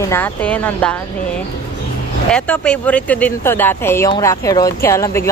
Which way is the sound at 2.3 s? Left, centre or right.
Centre.